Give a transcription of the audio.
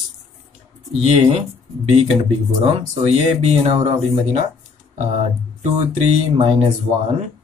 ஏ B கண்டுபிடிக்க போகிறோம். So ஏ B என்ன வரும் அப்படின்னு பார்த்தீங்கன்னா 2 3 -1.